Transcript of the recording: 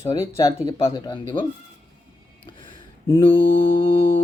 Sorry, 4 থেকে 5 টান দিব। নুন।